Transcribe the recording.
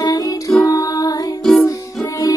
Many times.